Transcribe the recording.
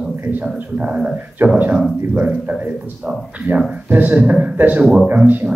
候可以想得出答案来，就好像 deep learning 大家也不知道一样。但是我刚醒来。